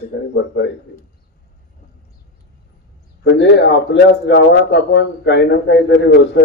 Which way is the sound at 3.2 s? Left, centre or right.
Left.